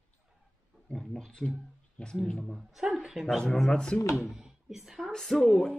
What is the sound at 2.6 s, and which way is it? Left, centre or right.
Speech, centre.